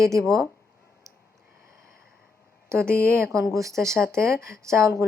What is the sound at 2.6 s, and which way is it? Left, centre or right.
A woman's voice, right.